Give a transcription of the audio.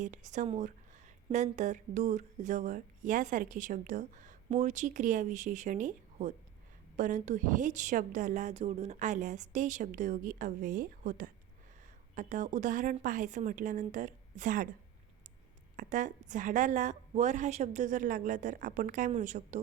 समोर, नंतर, दूर, जवळ यासारखे शब्द मूळची क्रियाविशेषणे होत, परंतु हेच शब्दाला जोडून आल्यास ते शब्दयोगी अव्यये होतात. आता उदाहरण पाहायचं म्हटल्यानंतर झाड. आता झाडाला वर हा शब्द जर लागला तर आपण काय म्हणू शकतो?